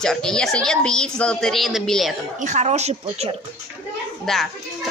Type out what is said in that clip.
Если нет, бегите за лотерейным билетом. И хороший почерк. Да.